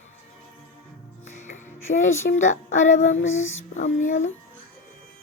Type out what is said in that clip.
Şöyle şimdi arabamızı spamlayalım.